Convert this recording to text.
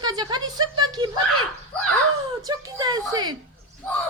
Çıkacak. Hadi sık bakayım hadi. Oo, çok güzelsin.